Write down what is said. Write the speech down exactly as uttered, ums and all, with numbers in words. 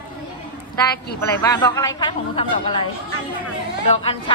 ได้กลีบอะไรบ้าง ดอกอะไรคะของหนูทำดอกอะไร อันค่ะ ดอกอัญชัน.